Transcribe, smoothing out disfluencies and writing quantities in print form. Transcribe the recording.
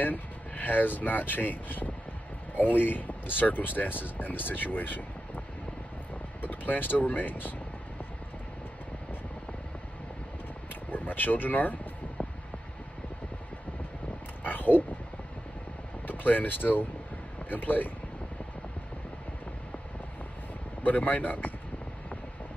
Has not changed. Only the circumstances and the situation. But the plan still remains. Where my children are, I hope the plan is still in play. But it might not be.